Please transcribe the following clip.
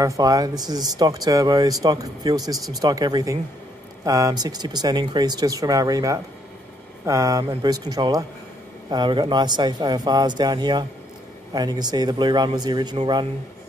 Clarify, this is stock turbo, stock fuel system, stock everything. 60% increase just from our remap and boost controller. We've got nice safe AFRs down here, and you can see the blue run was the original run.